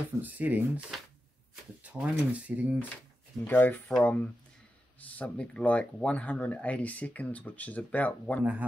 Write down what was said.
Different settings, the timing settings can go from something like 180 seconds, which is about 1.5